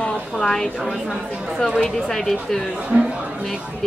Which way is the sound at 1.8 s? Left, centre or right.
Centre.